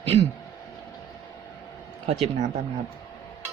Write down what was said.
ขอจิบน้ำแป๊บนะครับ